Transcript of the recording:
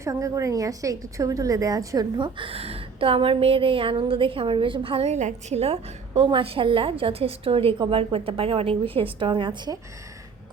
সঙ্গে করে নিয়ে আসছে একটু ছবি তুলে দেওয়ার জন্য। তো আমার মেয়ের এই আনন্দ দেখে আমার বেশ ভালোই লাগছিল। ও মাশাআল্লাহ যথেষ্ট রিকভার করতে পারে, অনেক বেশি স্ট্রং আছে।